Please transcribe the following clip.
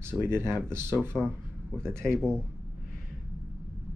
So we did have the sofa with a table.